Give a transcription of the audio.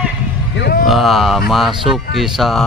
Wah, masuk kisah.